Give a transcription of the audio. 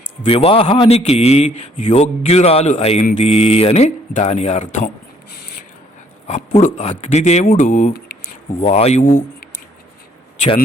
వివాహానికి యోగ్యురాలు అయింది అని దాని అర్థం. అప్పుడు అగ్నిదేవుడు వాయువు,